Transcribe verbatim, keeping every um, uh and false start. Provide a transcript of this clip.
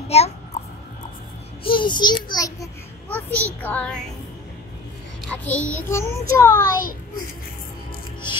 She's like the Wolfie corn. Okay, you can enjoy.